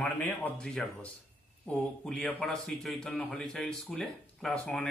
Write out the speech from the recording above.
আমার মেয়ে অদ্রিজা ঘোষ, ও কুলিয়াপাড়া শ্রী চৈতন্য হলি চাইল্ড স্কুলে ক্লাস 1-এ।